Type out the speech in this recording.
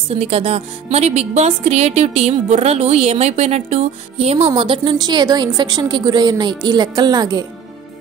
కదా. మరి big boss creative team బుర్రలు ఏమైపోయినట్టు? ఏమో, మొదటి నుంచి ఏదో ఇన్ఫెక్షన్ కి గురై ఉన్నాయి ఈ లెక్కల్లాగే.